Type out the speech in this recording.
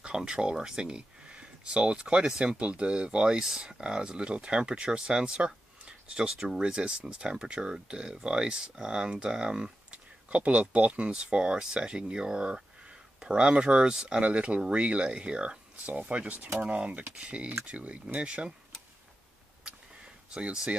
controller thingy. So it's quite a simple device. There's a little temperature sensor. It's just a resistance temperature device, and a couple of buttons for setting your parameters and a little relay here. So if I just turn on the key to ignition, so you'll see.